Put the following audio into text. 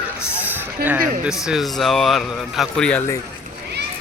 And this is our Dhakuria Lake.